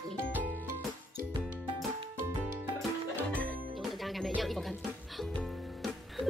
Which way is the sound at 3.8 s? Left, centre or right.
Centre.